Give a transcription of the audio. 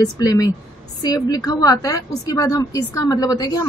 Display में saved लिखा हुआ आता है। उसके बाद हम इसका मतलब होता है कि हम।